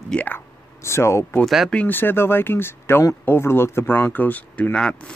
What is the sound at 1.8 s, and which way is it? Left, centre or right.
Speech, left.